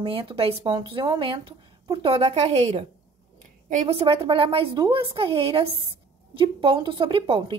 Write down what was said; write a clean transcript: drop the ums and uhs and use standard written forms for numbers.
Aumento, 10 pontos e um aumento por toda a carreira. E aí, você vai trabalhar mais duas carreiras de ponto sobre ponto.